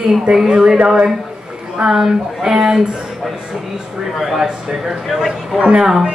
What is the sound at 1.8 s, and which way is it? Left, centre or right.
Speech, centre.